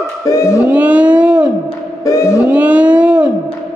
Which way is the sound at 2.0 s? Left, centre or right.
Left.